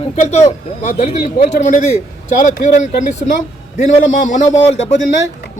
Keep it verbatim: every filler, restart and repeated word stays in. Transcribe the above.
కుక్కలతో మా దళితుల్ని పోల్చడం అనేది చాలా తీవ్రంగా ఖండిస్తున్నాం. దీనివల్ల మా మనోభావాలు దెబ్బతిన్నాయి.